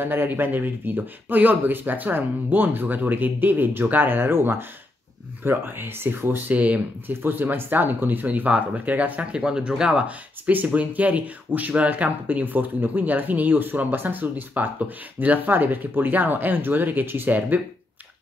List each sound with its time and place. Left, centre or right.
0.0 s speech: right
6.5 s speech: right
7.1 s speech: right